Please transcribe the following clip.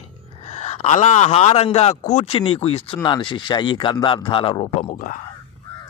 అలా హారంగా కూర్చి నీకు ఇస్తున్నాను శిష్య, ఈ కందార్థాల రూపముగా.